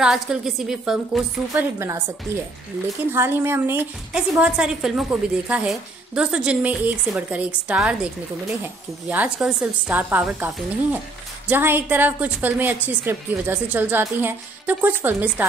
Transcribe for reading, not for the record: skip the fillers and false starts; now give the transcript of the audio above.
आजकल किसी भी फिल्म को सुपरहिट बना सकती है, लेकिन हाल ही में हमने ऐसी बहुत सारी फिल्मों को भी देखा है दोस्तों जिनमें एक से बढ़कर एक स्टार देखने को मिले हैं, क्योंकि आजकल सिर्फ स्टार पावर काफी नहीं है। जहां एक तरफ कुछ फिल्में अच्छी स्क्रिप्ट की वजह से चल जाती हैं तो कुछ फिल्में स्टार।